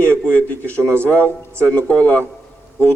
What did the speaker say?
Яку я тільки що назвав, це Микола.